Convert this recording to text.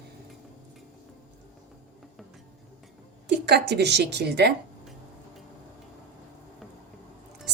Dikkatli bir şekilde.